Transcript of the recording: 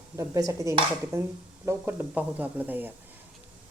डब्यासाठी देण्यासाठी पण लवकर डब्बा होतो आपला तयार.